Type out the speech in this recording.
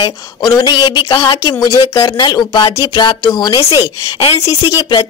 उन्होंने ये भी कहा कि मुझे कर्नल उपाधि प्राप्त होने से एनसीसी के प्रति